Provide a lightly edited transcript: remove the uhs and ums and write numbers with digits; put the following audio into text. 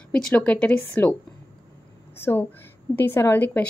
Which locator is slow? So these are all the questions.